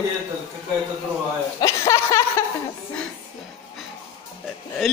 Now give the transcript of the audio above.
Это какая-то другая.